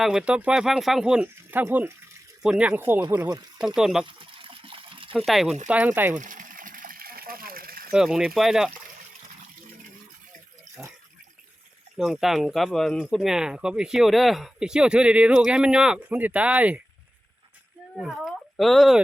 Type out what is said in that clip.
ตั้งไปตบปล่อยฟังพุ่นทางพุ่น พุ่นย่างโค้งไปพุ่นพุ่นทั้งต้นบัก ทั้งใต้พุ่นใต้ทั้งใต้พุ่น เออตรงนี้ปล่อยแล้ว น้องตั้งกับคุณแม่เขาไปคิ้วเด้อไปคิ้วถือดีๆลูกอย่าให้มันยอกมันจะตาย เออ